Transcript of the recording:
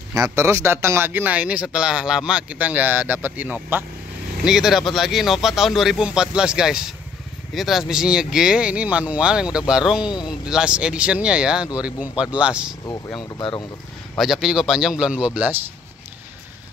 Nah, terus datang lagi, nah ini setelah lama kita nggak dapat Innova. Ini kita dapat lagi Innova tahun 2014 guys. Ini transmisinya G, ini manual yang udah barong last editionnya ya, 2014. Tuh yang udah barong tuh. Pajaknya juga panjang bulan 12.